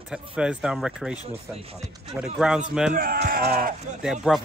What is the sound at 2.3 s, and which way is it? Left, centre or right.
Speech, centre.